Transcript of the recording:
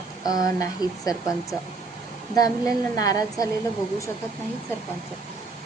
नाहीत सरपंच. दामिनीला नाराज झालेलं बघू शकत नाहीत सरपंच.